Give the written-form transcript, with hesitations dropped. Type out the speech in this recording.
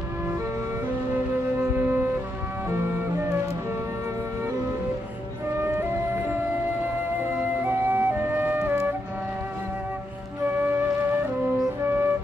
(no speech)